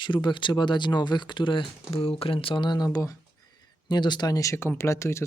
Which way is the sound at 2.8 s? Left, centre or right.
Left.